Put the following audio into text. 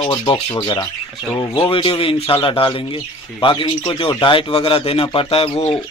और बॉक्स वगैरह। तो वो वीडियो भी इंशाल्लाह डालेंगे। बाकी इनको जो डाइट वगैरह देना पड़ता है वो।